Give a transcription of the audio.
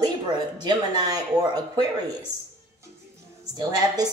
Libra, Gemini, or Aquarius. Still have this